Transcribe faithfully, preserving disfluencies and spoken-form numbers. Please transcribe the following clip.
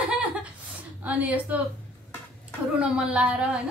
अनि यस्तो रुन मन लाएर होइन।